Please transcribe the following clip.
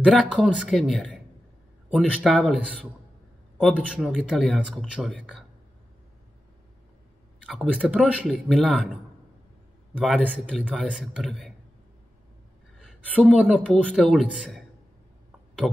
Drakonske mjere uništavale su običnog italijanskog čovjeka. Ako biste prošli Milano 20. ili 21. Sumorno puste ulice.